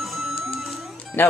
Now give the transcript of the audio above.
No.